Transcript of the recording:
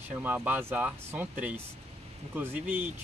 Chama Bazar Som 3. Inclusive,